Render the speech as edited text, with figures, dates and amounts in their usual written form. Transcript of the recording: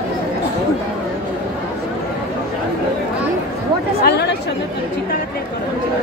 ಅಲ್ಲಿ ನೋಡೋಷ್ಟು ಚಂದ ಚಿತ್ತಾಗತ್ತೆ.